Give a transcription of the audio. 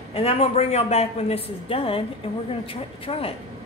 And I'm going to bring y'all back when this is done, and we're going to try it.